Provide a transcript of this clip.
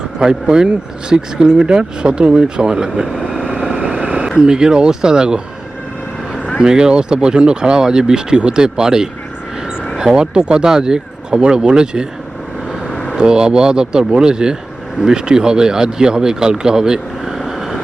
5.6 kilometre, 17 minute সময় লাগবে। মেঘের অবস্থা দেখো, মেঘের অবস্থা প্রচণ্ড খারাপ। আজ বৃষ্টি হতে পারে, হওয়ার তো কথা আছে, খবরে বলেছে তো, আবহাওয়া দপ্তর বলেছে বৃষ্টি হবে, আজকে হবে, কালকে হবে।